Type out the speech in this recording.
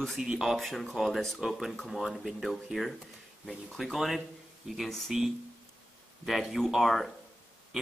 See the option called as open command window here. When you click on it, you can see that you are in